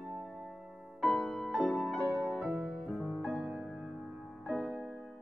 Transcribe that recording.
(no speech)